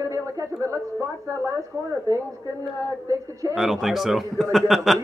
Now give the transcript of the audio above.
I don't think so.